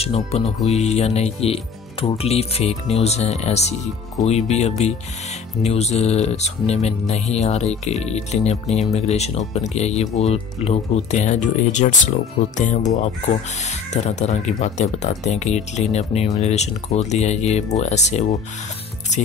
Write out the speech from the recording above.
Open हुई या नहीं, ये totally fake news है। ऐसी कोई भी अभी न्यूज़ सुनने में नहीं आ रही कि इटली ने अपनी इमिग्रेशन ओपन किया। ये वो लोग होते हैं जो एजेंट्स लोग होते हैं, वो आपको तरह तरह की बातें बताते हैं कि इटली ने अपनी इमिग्रेशन खोल दिया, ये वो ऐसे वो।